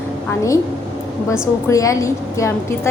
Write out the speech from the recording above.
आणि बस उखळी आली की आमटी.